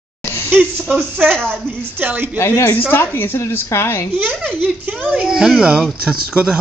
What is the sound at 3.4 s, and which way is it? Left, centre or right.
Speech, left.